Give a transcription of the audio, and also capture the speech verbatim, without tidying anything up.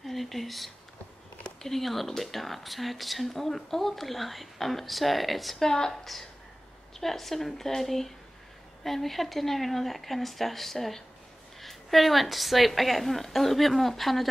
And it is getting a little bit dark, so I had to turn on all the light. Um, so it's about it's about seven thirty, and we had dinner and all that kind of stuff. So Freddie went to sleep. I gave him a little bit more Panadol.